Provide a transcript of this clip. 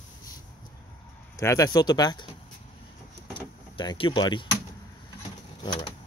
Can I have that filter back? Thank you, buddy. All right.